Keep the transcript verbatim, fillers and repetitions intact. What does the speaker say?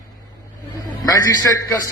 Magistrate का।